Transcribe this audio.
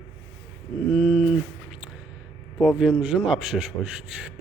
Powiem, że ma przyszłość.